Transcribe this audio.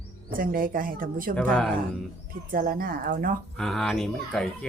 จังใดก็ให้ท่านผู้ชม แต่ว่า ทางบ้านพิจารณาเอาเนาะ 55นี่มันไก่เคียง